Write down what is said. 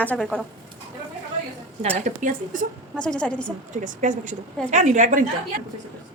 আচার বের করো। দাঁড়া, একটা পেঁয়াজ দিই। মাছ হয়েছে, সাইডে দিছে। ঠিক আছে, পেঁয়াজ বাকি শুধু। হ্যাঁ, নিল একবারই নিতে।